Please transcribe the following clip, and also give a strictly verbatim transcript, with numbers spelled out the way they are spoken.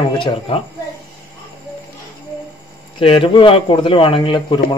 നമുക്ക് ചേർക്കാം. എരിവ് കൂടുതൽ വേണമെങ്കിൽ കുരുമുളക്.